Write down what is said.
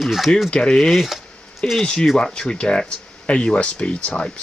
You do get here is you actually get a USB type.